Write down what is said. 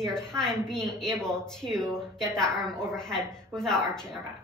Time being able to get that arm overhead without arching our back.